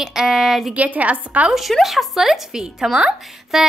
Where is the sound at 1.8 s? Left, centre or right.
Centre.